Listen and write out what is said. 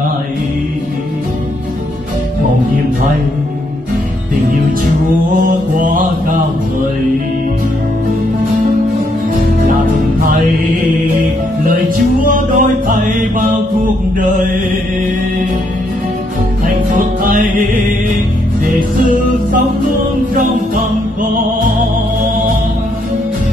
Mầu nhiệm thay tình yêu Chúa quá cao vời, lạ lùng thay lời Chúa đổi thay bao cuộc đời. Hạnh phúc thay Giêsu sống luôn trong tâm con.